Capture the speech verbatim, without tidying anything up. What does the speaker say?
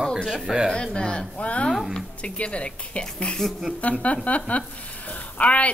A little different, yeah. isn't it? Well, mm. To give it a kick. All right.